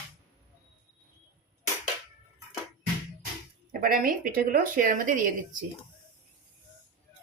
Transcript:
এবারে আমি পিঠেগুলো শিরার মধ্যে দিয়ে দিচ্ছি।